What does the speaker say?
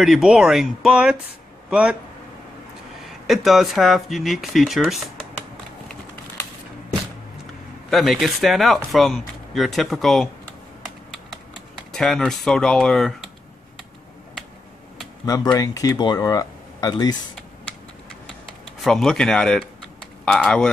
Pretty boring, but it does have unique features that make it stand out from your typical $10 or so dollar membrane keyboard, or at least from looking at it, I would.